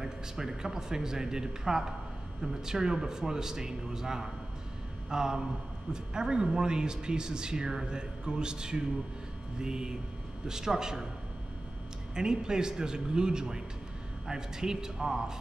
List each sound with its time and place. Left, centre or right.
0.0 s speech: centre
12.2 s speech: centre